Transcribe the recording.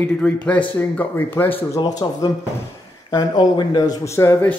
Needed replacing, got replaced. There was a lot of them, and all the windows were serviced.